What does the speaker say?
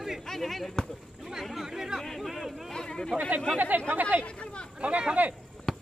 ଖଙ୍ଗେ, ଖଙ୍ଗେ, ଖଙ୍ଗେ, ଖଙ୍ଗେ, ଖଙ୍ଗେ।